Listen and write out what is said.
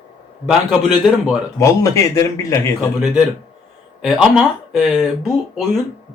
Ben kabul ederim bu arada. Vallahi ederim, billahi ederim. Kabul ederim. Ama bu oyun